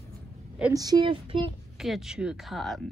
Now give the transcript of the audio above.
And see if Pikachu comes.